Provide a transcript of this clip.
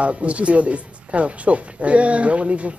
Midfield is kind of choked. And we're only even